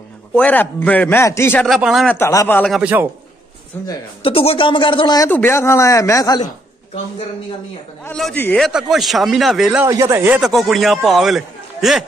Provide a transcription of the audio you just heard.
ओए रे, मैं टी शर्ट रा पाना, मैं धड़ा पा लगा पिच्छा। समझा कर। ते तू कोई कम्म कर थोड़ा आया, तू ब्याह खाना आया, मैं खाली। कम्म करने दी गल्ल नहीं है। हेलो जी, एह् तक्को शामी ना वेला होई गेआ ते एह् तक्को कुड़ियां पागल। एह्।